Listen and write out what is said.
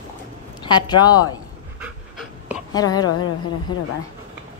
Hết rồi. Hết rồi, hết rồi, hết rồi, hết rồi, hết rồi bạn này.